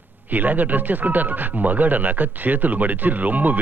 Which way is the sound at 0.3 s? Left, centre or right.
Right.